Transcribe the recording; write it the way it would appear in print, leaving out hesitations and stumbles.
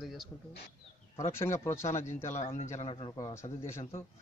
పరోక్షంగా ప్రోత్సాహం అందించాలన్నటువంటి ఒక సదుద్దేశంతో.